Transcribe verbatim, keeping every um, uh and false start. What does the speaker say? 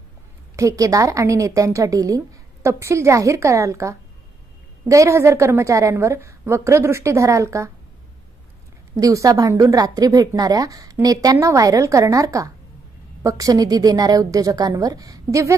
ठेकेदार आणि नेत्यांच्या डीलिंग तपशील जाहीर कराल का? गैरहजर कर्मचाऱ्यांवर वक्रदृष्टी धराल का? दिवसा भांडून रात्री भेटणाऱ्या नेत्यांना व्हायरल करणार का? पक्षनिधी देणाऱ्या उद्योजकांवर दिव्य.